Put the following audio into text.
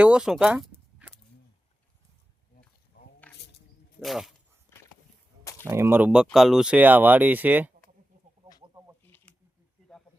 એવો શું કા? જો, અહીં મારું બકાલું છે, આ વાડી છે.